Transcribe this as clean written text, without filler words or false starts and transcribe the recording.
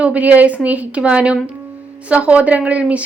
ഉപരിയായി സ്നേഹിക്കുവാനും സഹോദരങ്ങളിൽ.